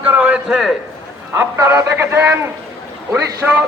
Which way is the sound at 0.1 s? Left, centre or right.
Centre.